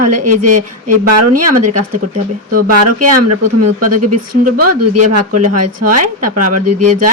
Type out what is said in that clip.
তাহলে এই যে এই 12 নিয়ে আমাদের কাজটা করতে হবে। তো 12কে আমরা প্রথমে উৎপাদকে বিশ্লেষণ করবো, 2 দিয়ে ভাগ করলে হয় 6, তারপর আবার 2 দিয়ে যায়।